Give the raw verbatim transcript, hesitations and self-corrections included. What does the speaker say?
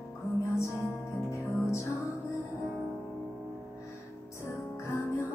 꾸며진 그 표정은 툭하면.